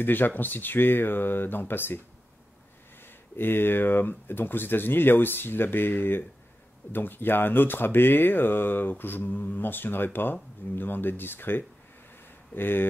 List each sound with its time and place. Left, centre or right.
0.0 s speech: left
3.3 s speech: left